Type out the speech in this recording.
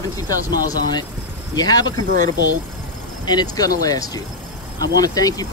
17,000 miles on it. You have a convertible, and it's going to last you. I want to thank you for